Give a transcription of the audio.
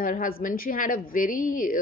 Her husband. She had a very